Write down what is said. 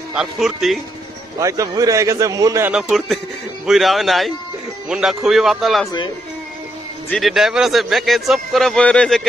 তার ফুর্তি হয়তো বুড়া হয়ে গেছে, মন হেন ফুর্তি বুড়া হয় নাই, মনটা খুবই পাতল আছে। জিডি ড্রাইভার আছে বেঁকে চপ করে বয়ে রয়েছে।